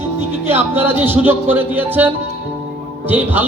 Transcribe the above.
সিদ্দিকীকে আপনারা যে সুযোগ করে দিয়েছেন, যে ভালো।